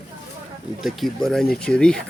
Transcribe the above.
Такий баранячий ріг.